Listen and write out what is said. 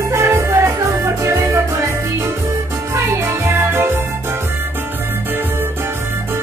Sabes, corazón, porque vengo por aquí. Ay, ay, ay.